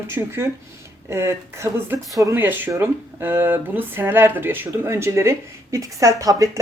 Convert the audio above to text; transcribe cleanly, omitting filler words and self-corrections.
Çünkü kabızlık sorunu yaşıyorum. Bunu senelerdir yaşıyordum. Önceleri bitkisel tabletler